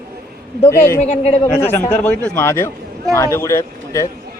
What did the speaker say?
दोघे एकमेकांकडे बघून हसतात. याचं शंकर बघितलेस? महादेव, महादेव कुठे आहेत? कुठे आहेत?